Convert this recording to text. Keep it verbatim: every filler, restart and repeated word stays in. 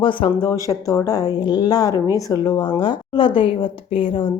சந்தோஷத்தோட எல்லாருமே சொல்லுவாங்க. குல தெய்வத்து பேரை வந்து.